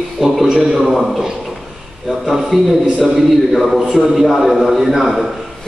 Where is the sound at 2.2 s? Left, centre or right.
Centre.